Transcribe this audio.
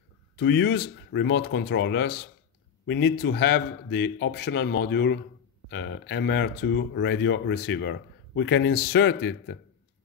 To use remote controllers, we need to have the optional module MR2 radio receiver. We can insert it.